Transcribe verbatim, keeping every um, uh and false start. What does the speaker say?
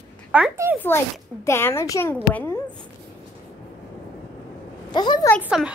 Aren't these like damaging winds? This is like some